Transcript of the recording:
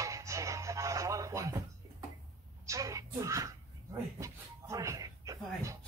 1, 2, 3, 4, 5.